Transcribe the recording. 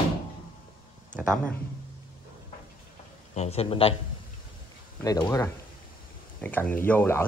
Nhà tắm nha. Nhà vệ sinh bên đây. Đầy đủ hết rồi. Cần vô là ở.